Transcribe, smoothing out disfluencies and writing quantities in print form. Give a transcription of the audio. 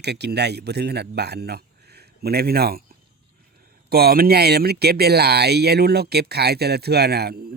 ก็กินได้อยู่ บ่ถึงขนาดบานเนาะ มึงได้พี่น้อง กอมันใหญ่แล้วมันเก็บได้หลาย ยายรุ่นเราเก็บขายแต่ละเทื่อน่ะ